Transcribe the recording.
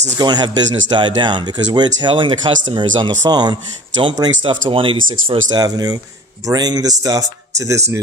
Is going to have business die down because we're telling the customers on the phone, don't bring stuff to 186 First Avenue, bring the stuff to this new